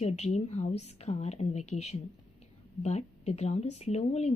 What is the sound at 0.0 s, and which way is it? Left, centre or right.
A woman's voice, left.